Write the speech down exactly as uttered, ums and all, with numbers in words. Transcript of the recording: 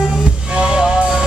They are.